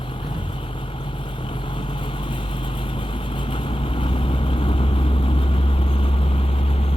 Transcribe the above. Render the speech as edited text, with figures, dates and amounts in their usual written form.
(no speech)